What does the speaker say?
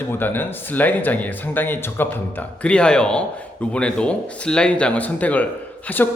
보다는 슬라이딩장이 상당히 적합합니다. 그리하여 이번에도 슬라이딩장을 선택을 하셨고.